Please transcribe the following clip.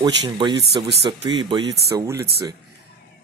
Очень боится высоты и боится улицы.